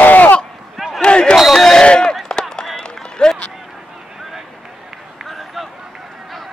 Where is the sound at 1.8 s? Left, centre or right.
Left.